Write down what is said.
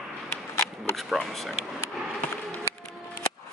Looks promising.